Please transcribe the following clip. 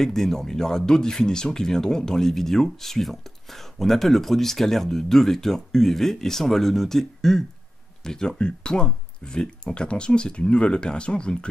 Des normes. Il y aura d'autres définitions qui viendront dans les vidéos suivantes. On appelle le produit scalaire de deux vecteurs U et V, et ça on va le noter U, vecteur U point V. Donc attention, c'est une nouvelle opération que vous ne